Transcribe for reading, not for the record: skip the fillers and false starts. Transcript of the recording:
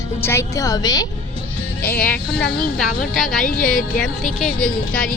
যাইতে হবে। এখন আমি বাবাটা গাড়ি জ্যাম থেকে গাড়ি।